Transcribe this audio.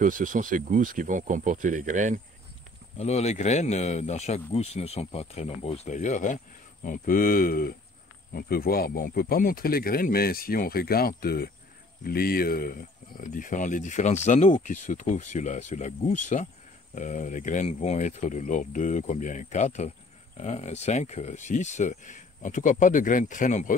Ce sont ces gousses qui vont comporter les graines. Alors les graines dans chaque gousse ne sont pas très nombreuses d'ailleurs, hein. On peut voir, bon, on peut pas montrer les graines, mais si on regarde les différents anneaux qui se trouvent sur la gousse, hein, les graines vont être de l'ordre de combien? 4, hein, 5, 6. En tout cas, pas de graines très nombreuses.